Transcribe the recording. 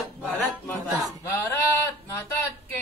Bharat Mata, Bharat Mata.